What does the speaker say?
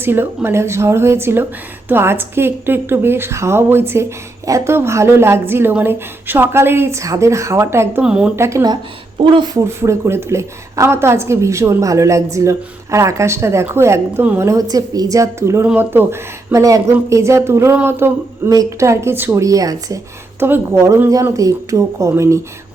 ছিল, মানে ঝড় হয়েছিল। তো আজকে একটু একটু বেশ হাওয়া বইছে, এত ভালো লাগছিল। মানে সকালের এই ছাদের হাওয়াটা একদম মনটাকে না পুরো ফুরফুরে করে তোলে। আমার তো আজকে ভীষণ ভালো লাগছিল। আর আকাশটা দেখো একদম মনে হচ্ছে পেঁজা তুলোর মতো, মানে একদম পেঁজা তুলোর মতো মেঘটা আর কি ছড়িয়ে আছে। তবে গরম জানো তো একটুও কমেনি।